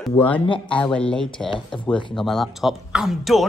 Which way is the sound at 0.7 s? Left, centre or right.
Centre.